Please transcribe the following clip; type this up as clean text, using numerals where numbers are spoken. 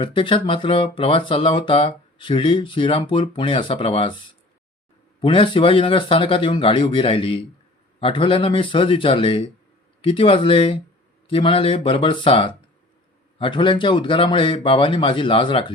प्रत्यक्षात मात्र प्रवास चालला होता शिर्डी श्रीरामपूर पुणे असा प्रवास. पुण्यात शिवाजीनगर स्थानकात येऊन गाडी उभी राहिली. आठवल्यांना मी सहज विचारले, किती वाजले? ते म्हणाले, बरोबर 7. आठवल्यांच्या उद्गारामुळे बाबांनी माझी लाज राखली.